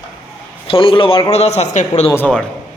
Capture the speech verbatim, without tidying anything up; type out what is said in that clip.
ফোনগুলো বার করে দাও, সাবস্ক্রাইব করে দেবো সবার।